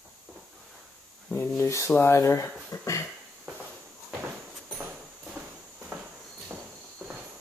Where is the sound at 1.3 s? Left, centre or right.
Left.